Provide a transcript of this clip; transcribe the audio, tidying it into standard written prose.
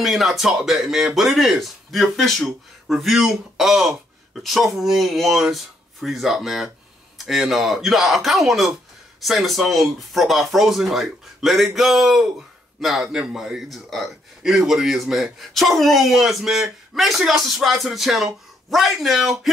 Mean I talk back, man, but it is the official review of the Trophy Room Ones Freezeout, man. And, you know, I kind of want to sing the song by Frozen, like, let it go. Nah, never mind. It is what it is, man. Trophy Room Ones, man. Make sure y'all subscribe to the channel right now.